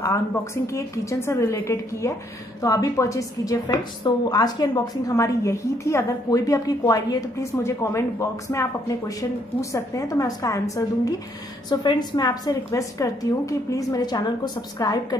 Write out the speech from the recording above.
Unboxing की है, kitchen से रिलेटेड की है, तो आप भी परचेज कीजिए फ्रेंड्स। तो आज की अनबॉक्सिंग हमारी यही थी। अगर कोई भी आपकी क्वारी है तो प्लीज़ मुझे कमेंट बॉक्स में आप अपने क्वेश्चन पूछ सकते हैं, तो मैं उसका आंसर दूंगी। सो फ्रेंड्स, मैं आपसे रिक्वेस्ट करती हूँ कि प्लीज़ मेरे चैनल को सब्सक्राइब करिए।